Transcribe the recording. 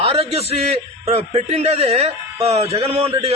Aarogyasri పెట్టిండేదే Jaganmohan Reddy.